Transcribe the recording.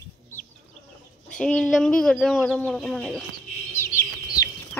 सीढ़ी लंबी कर दे मोटा मोटा कमाने का।